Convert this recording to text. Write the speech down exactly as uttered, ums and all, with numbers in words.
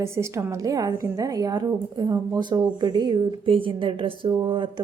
ಸಿಸ್ಟಮಲ್ಲಿ. ಆದ್ದರಿಂದ ಯಾರು ಮೋಸ ಹೋಗಬೇಡಿ ಇವ್ರ ಪೇಜಿಂದ ಡ್ರೆಸ್ಸು ಅಥವಾ.